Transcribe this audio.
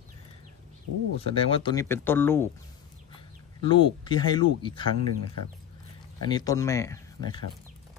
โอ้แสดงว่าตัวนี้เป็นต้นลูก ลูกที่ให้ลูกอีกครั้งหนึ่งนะครับ อันนี้ต้นแม่นะครับ